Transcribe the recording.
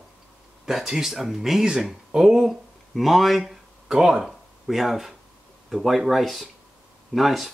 That tastes amazing. Oh my God. We have the white rice. Nice.